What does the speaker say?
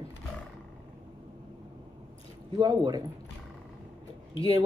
You are water. You get